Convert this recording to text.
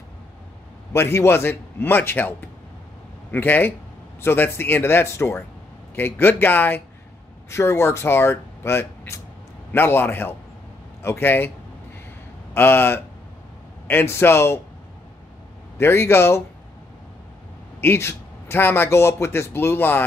But he wasn't much help. Okay? So that's the end of that story. Okay, good guy. Sure he works hard, but not a lot of help. Okay? And so, there you go. Each time I go up with this blue line,